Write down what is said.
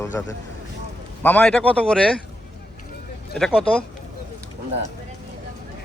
জাতের। মামা, এটা কত করে? এটা কত?